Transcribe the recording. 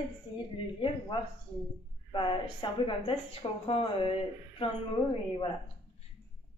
D'essayer de le lire, voir si, bah, c'est un peu comme ça, si je comprends plein de mots et voilà.